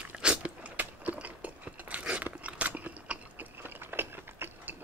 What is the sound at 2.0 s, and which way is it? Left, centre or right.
Biting, right.